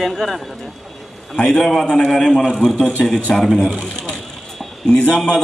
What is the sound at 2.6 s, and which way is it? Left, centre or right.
Speech, centre.